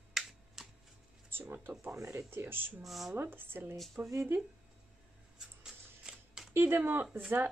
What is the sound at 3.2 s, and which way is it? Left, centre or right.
Speech, right.